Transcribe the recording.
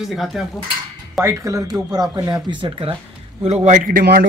दिखाते हैं आपको। वाइट कलर के ऊपर आपका नया पीस सेट करा है। वो लोग वाइट की डिमांड।